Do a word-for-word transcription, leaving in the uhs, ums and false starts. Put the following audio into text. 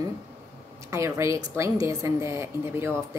I already explained this in the in the video of the